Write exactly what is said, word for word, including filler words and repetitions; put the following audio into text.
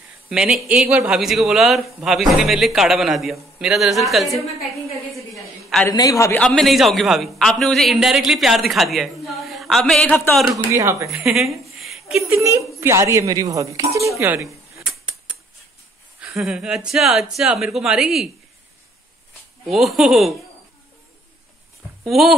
मैंने एक बार भाभी जी को बोला और भाभी जी ने मेरे लिए काढ़ा बना दिया। मेरा दरअसल कल से मैं पैकिंग करके चली जाती हूँ। अरे नहीं भाभी, अब मैं नहीं जाऊंगी भाभी, आपने मुझे इनडायरेक्टली प्यार दिखा दिया है। अब मैं एक हफ्ता और रुकूंगी यहाँ पे। कितनी प्यारी है मेरी भाभी, कितनी प्यारी। अच्छा अच्छा, मेरे को मारेगी? ओह वो।